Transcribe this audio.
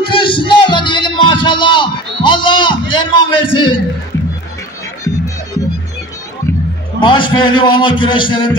Alkışlarla diyelim maşallah. Allah derman versin. Baş pehlivanlık güreşlerinde.